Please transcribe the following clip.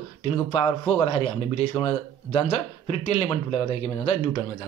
10को power 4 गर्दाखेरि हामीले metre स्क्वायरमा जान्छ, फेरि 10ले मल्टिप्लाई गर्दाखेरि केमा जान्छ? न्युटनमा जान्छ।